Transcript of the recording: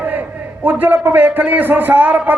اجل بھوکھ لئی سنسار۔